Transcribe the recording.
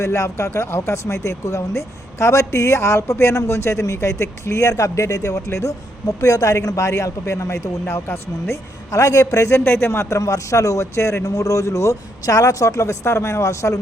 వెళ్ళే అవకాశం అయితే ఎక్కువగా ఉంది. కాబట్టి ఆ అల్పపీడనం గురించి అయితే మీకైతే క్లియర్గా అప్డేట్ అయితే ఇవ్వట్లేదు. 30వ తారీఖున భారీ అల్పపీడనం అయితే ఉండే అవకాశం ఉంది. అలాగే ప్రజెంట్ అయితే మాత్రం వర్షాలు వచ్చే 2-3 రోజులు చాలా చోట్ల విస్తారమైన వర్షాలు.